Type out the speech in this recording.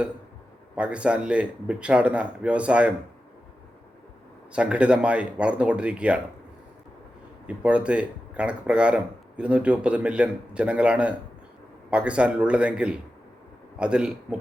പാകിസ്ഥാനിലെ ഭിക്ഷാടന വ്യവസായം സംഘടിതമായി വളർന്നുകൊണ്ടിരിക്കുകയാണ്. ഇപ്പോഴത്തെ കണക്ക് പ്രകാരം 230 മില്യൺ ജനങ്ങളാണ് പാകിസ്ഥാനിലുള്ളതെങ്കിൽ അതിൽ